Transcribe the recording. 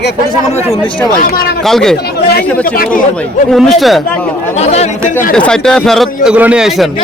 কালকে 19টা এই সাইডটা ফেরত এগুলো নিয়ে আইছেন।